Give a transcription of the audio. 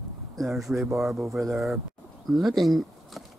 There's rhubarb over there. Looking.